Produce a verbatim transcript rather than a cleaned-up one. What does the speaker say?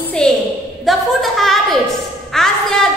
Say the food habits as they are.